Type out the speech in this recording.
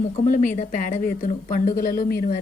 ముఖముల మీద పేడ వేతును. పండుగలలో మీరు.